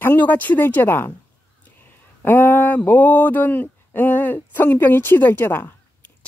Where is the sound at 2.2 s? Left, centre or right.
Left.